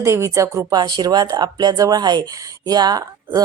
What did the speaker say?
देवीचा कृपा आशीर्वाद आपल्याजवळ आहे. या.